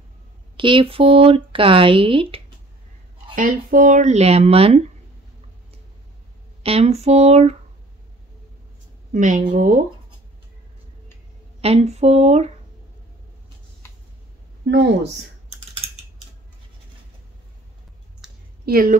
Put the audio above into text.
K for kite, L for lemon, M for mango, N for nose. Yellow.